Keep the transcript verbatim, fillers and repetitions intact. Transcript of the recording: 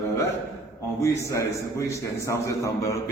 Beraber. Ama bu iş sayesinde, bu işte hesabımıza yatan.